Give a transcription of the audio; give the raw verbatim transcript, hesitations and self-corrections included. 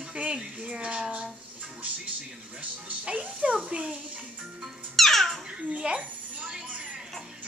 Big girl. Are you so big? Yes.